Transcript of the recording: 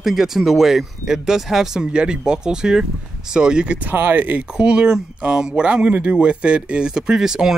Nothing gets in the way. It does have some Yeti buckles here, so you could tie a cooler. What I'm going to do with it is the previous owner